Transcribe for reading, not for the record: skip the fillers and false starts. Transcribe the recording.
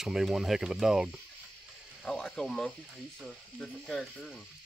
Gonna be one heck of a dog. I like old Monkey. He's a different character, and